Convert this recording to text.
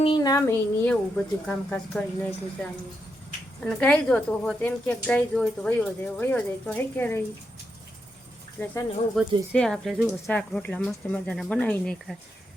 નામે નહીં એવું બધું કામકાજ કરી નાખ્યું છે આને. અને ગાય જોતો હોત એમ કે ગાય જોઈ તો વયો જાય, વયો જાય તો હે કે રહી. એટલે છે ને એવું બધું છે. આપણે જુઓ, શાક રોટલા મસ્ત મજાના બનાવી નાખ્યા.